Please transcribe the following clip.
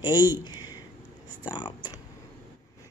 Hey, stop.